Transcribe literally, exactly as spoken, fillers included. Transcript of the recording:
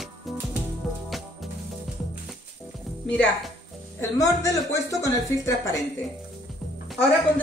Mirad, el molde lo he puesto con el film transparente. Ahora pondré